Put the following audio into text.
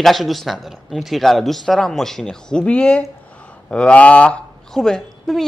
تیغش رو دوست ندارم، اون تیغه رو دوست دارم. ماشین خوبیه و خوبه. ببین.